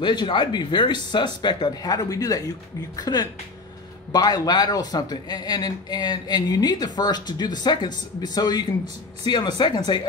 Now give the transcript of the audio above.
Religion, I'd be very suspect on how do we do that. You couldn't bilateral something, and you need the first to do the second, so you can see on the second, say,